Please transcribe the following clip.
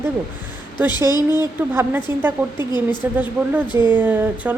দেবো। তো সেই নিয়ে একটু ভাবনা চিন্তা করতে গিয়ে মিস্টার দাস বলল যে চলো।